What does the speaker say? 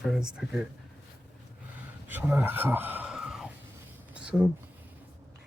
থেকে সরায় রাখা। সো।